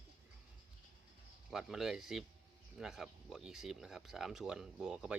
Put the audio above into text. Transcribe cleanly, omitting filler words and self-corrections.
วัดมาเลย10นะครับ บวกอีก10นะครับ3ส่วนบวกเข้าไป